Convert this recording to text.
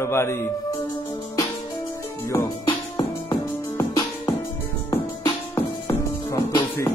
বাড়ি। Yo. From Tawfiq.